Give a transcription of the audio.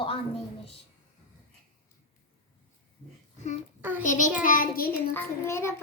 O anneymiş. Bebekler gelin oturun. Merhaba.